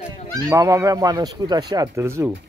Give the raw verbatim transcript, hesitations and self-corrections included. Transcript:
Mama mea m-a născut așa, târziu.